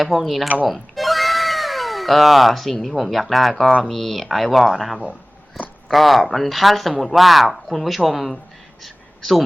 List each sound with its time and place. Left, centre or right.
0.0 s speech: centre
0.4 s speech: right
0.7 s speech: centre
5.6 s a sound: centre
5.9 s speech: centre
8.8 s a sound: centre